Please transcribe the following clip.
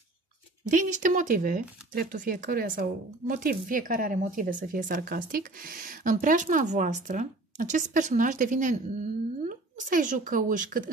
Din niște motive, dreptul fiecăruia sau motiv, fiecare are motive să fie sarcastic, în preajma voastră, acest personaj devine nu să-i jucăuș, cât.